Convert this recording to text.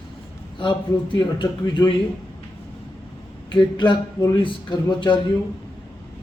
આ પ્રવૃત્તિ અટકવી જોઈએ. કેટલાક પોલીસ કર્મચારીઓ.